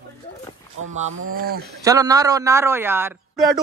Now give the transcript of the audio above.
ओ मामू। चलो ना रो, ना रो यार।